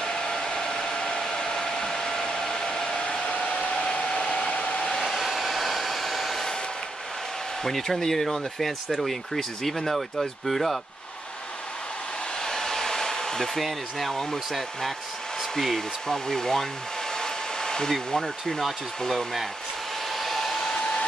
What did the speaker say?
When you turn the unit on, the fan steadily increases. Even though it does boot up, the fan is now almost at max speed. It's probably maybe one or two notches below max.